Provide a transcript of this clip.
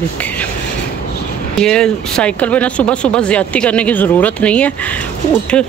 ये साइकिल पे ना सुबह सुबह ज़्यादती करने की ज़रूरत नहीं है। उठ।